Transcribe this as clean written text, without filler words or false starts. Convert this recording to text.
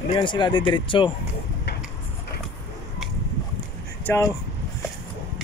Hindi yan sila didiretso. Ciao.